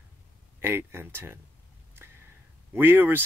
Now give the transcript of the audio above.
8 and 10. We who